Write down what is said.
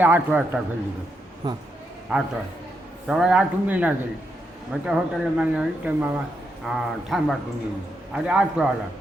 8 वाजता गेली. 8 वाजता तेव्हा 8 महिना गेली. मग त्या हॉटेल म्हणलं ते मामा थांबा तुम्ही. अरे ऑटो आला.